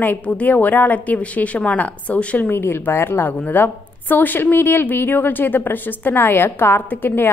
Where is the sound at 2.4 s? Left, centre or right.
Left.